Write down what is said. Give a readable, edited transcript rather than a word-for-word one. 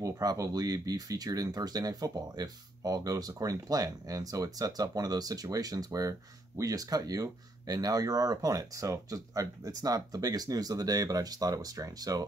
Will probably be featured in Thursday Night Football if all goes according to plan. And so it sets up one of those situations where we just cut you and now you're our opponent. So it's not the biggest news of the day, but I just thought it was strange. So